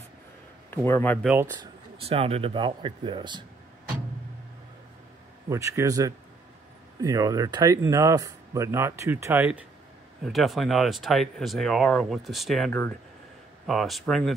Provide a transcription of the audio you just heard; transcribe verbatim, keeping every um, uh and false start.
to where my belt sounded about like this, which gives it, you know, they're tight enough, but not too tight. They're definitely not as tight as they are with the standard uh, spring.